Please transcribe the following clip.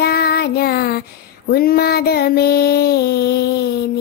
ഉന്മാദമേ.